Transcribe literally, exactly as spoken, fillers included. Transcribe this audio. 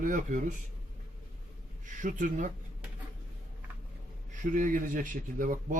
Yapıyoruz. Şu tırnak şuraya gelecek şekilde bak bu.